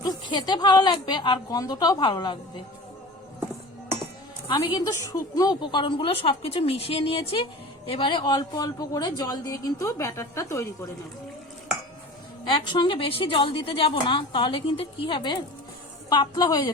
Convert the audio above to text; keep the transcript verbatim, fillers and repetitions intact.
একটু খেতে ভালো লাগবে আর গন্ধটাও ভালো লাগবে। আমি কিন্তু শুকনো উপকরণগুলো সবকিছু মিশিয়ে নিয়েছি। এবারে অল্প অল্প করে জল দিয়ে কিন্তু ব্যাটারটা তৈরি করে নেব। একসঙ্গে বেশি জল দিতে যাব না, তাহলে কিন্তু কি হবে, পাতলা হয়ে যেতে।